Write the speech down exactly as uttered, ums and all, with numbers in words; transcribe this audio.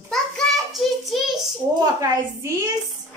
Пока, чичись. Ох, а здесь...